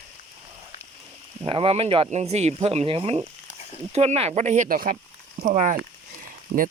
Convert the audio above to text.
ถามว่ามันหยอดจั่งซี้เพิ่มใช่ไหม มันส่วนมากบ่ได้เฮ็ดดอกครับ เพราะว่าเดี๋ยว